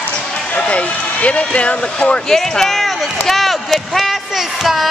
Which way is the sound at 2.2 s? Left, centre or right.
Centre.